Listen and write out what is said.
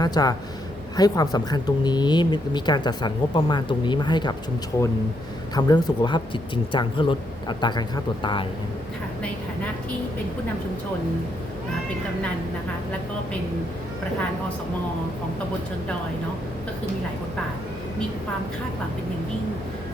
น่าจะ ให้ความสำคัญตรงนี้มีการจัดสรรงบประมาณตรงนี้มาให้กับชุมชนทำเรื่องสุขภาพจิตจริงจังเพื่อลดอัตราการฆ่าตัวตาย ค่ะในฐานะที่เป็นผู้นำชุมชนนะคะเป็นกำนันนะคะ แล้วก็เป็นประธานอสมของตำบลเชิงดอยเนาะก็คือมีหลายบทบาท มีความคาดหวังเป็นอย่างยิ่ง